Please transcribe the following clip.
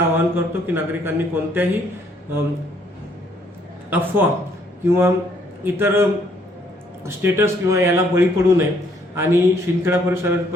आवाहन करतो की नागरिकांनी कोणत्याही अफवा किंवा इतर स्टेटस किंवा याला बळी पडू नये आणि शिंदखेडा परिसरात.